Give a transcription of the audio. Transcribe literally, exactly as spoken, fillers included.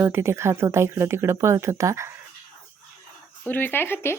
होते ते खात होता, इकडं तिकडं पळत होता. उर्वी काय खाते?